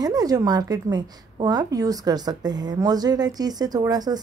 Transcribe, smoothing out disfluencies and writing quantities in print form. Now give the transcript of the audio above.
है ना जो मार्केट में, वो आप यूज़ कर सकते हैं। मोज़रेला चीज़ से थोड़ा सा।